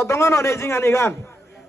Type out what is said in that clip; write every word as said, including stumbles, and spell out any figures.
Dongan ne jingani gan.